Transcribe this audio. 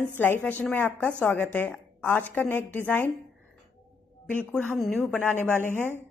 सिलाई फैशन में आपका स्वागत है। आज का नेक डिज़ाइन बिल्कुल हम न्यू बनाने वाले हैं।